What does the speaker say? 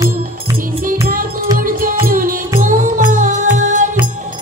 শ্রী শ্রী ঠাকুর চরণে তোমার।